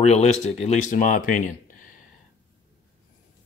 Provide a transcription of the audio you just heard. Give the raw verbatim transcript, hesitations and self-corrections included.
Realistic, at least in my opinion.